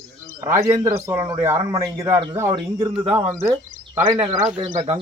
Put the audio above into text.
ராஜேந்திர சோழனுடைய அரண்மனை இங்கே தான் இருந்தது. அவர் இங்கிருந்து தான் வந்து தலைநகராக இந்த.